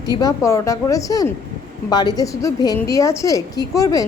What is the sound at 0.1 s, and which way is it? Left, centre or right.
A woman's voice, centre.